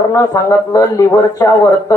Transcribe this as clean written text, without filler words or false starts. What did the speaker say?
सांगितलं लिव्हरच्या वर.